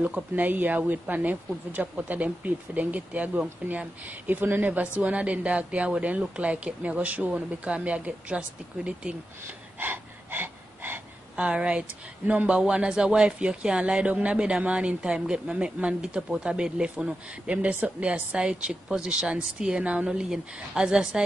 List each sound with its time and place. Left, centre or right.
0.0 s a woman's voice: right
9.8 s a sound: right
11.3 s a woman's voice: centre